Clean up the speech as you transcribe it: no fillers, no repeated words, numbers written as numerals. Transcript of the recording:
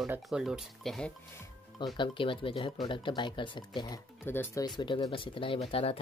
Product को लूट सकते हैं और कम कीमत में जो है प्रोडक्ट बाय कर सकते हैं। तो दोस्तों इस वीडियो में बस इतना ही बताना था।